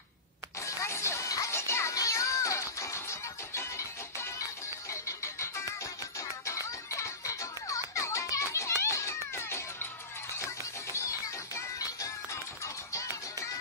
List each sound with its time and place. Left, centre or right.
0.6 s music: left
1.5 s music: left
2.0 s music: left